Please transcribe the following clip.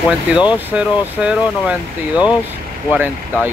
5200 92 40.